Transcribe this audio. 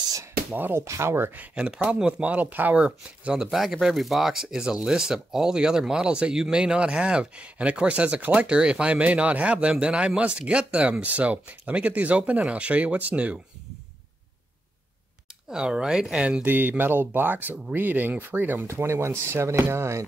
Model Power. And the problem with Model Power is on the back of every box is a list of all the other models that you may not have. And of course, as a collector, if I may not have them, then I must get them. So let me get these open and I'll show you what's new. All right, and the metal box reading Freedom 2179.